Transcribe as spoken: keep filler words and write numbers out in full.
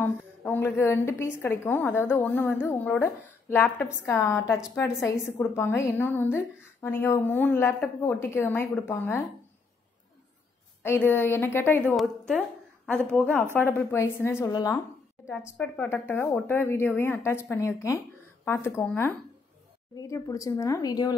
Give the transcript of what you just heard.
உங்களுக்கு ரெண்டு பீஸ் கிடைக்கும். அதாவது ஒன்று வந்து உங்களோட laptops touch bad size கொடுப்பாங்க. இன்னொன்று வந்து நீங்கள் ஒரு மூணு லேப்டாப்புக்கு ஒட்டிக்கிற மாதிரி கொடுப்பாங்க. இது என்ன கேட்டால் இது ஒத்து, அது போக அஃபோர்டபுள் ப்ரைஸ்னே சொல்லலாம். டச் பேட் ப்ரொடெக்டரை ஒட்டுற வீடியோவையும் அட்டாச் பண்ணியிருக்கேன், பார்த்துக்கோங்க. வீடியோ பிடிச்சிருந்ததுன்னா வீடியோ.